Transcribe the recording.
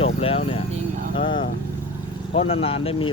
จบแล้วเนี่ย จริงเหรอ เออเพราะนานๆได้มี